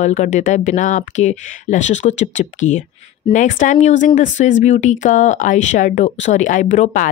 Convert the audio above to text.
कर देता है बिना आपके लैशेस को चिप चिप किए। Next I am using the Swiss Beauty का eye shadow, sorry, eyebrow.